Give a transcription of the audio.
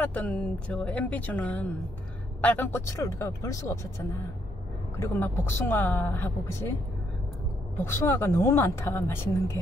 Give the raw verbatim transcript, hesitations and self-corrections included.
살았던 저 엠비주는 빨간 꽃을 우리가 볼 수가 없었잖아. 그리고 막 복숭아하고, 그지? 복숭아가 너무 많다, 맛있는 게.